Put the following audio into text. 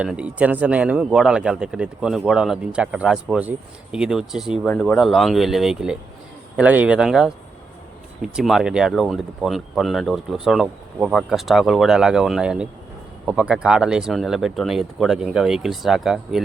అనేది. ఈ చిన్న చిన్న అనేవి గోడలకు వెళ్తాయి. ఇక్కడ ఎత్తుకొని గోడలను దించి అక్కడ రాసిపోసి ఇది వచ్చేసి ఈ బండి కూడా లాంగ్ వెళ్ళే వెహికలే. ఇలాగ ఈ విధంగా మిర్చి మార్కెట్ యార్డ్లో ఉండేది పనులు అంటే వర్క్లు. సో ఒక పక్క స్టాకులు కూడా ఎలాగే ఉన్నాయండి. ఒక పక్క కాడలు వేసిన నిలబెట్టి ఉన్నాయి, ఎత్తుకోవడానికి ఇంకా వెహికల్స్ రాక.